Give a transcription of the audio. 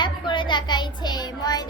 করে তাকাইছে। ময়দান।